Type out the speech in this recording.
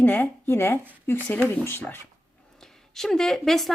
Yine yükselebilmişler. Şimdi beslenme.